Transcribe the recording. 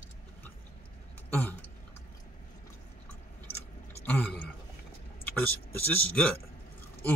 This is good.